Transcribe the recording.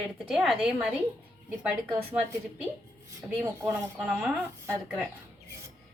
எடுத்துகிட்டு அதே மாதிரி இப்படி படுக்கவசமாக திருப்பி அப்படியே முக்கோணம் முக்கோணமாக நறுக்கிறேன்.